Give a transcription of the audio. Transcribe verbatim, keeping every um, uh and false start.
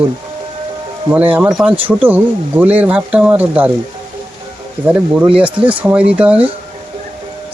মানে আমার পান ছোটো হোক, গোলের ভাবটা আমার দারুণ। এবারে বড় নিয়ে আসতে সময় দিতে হবে।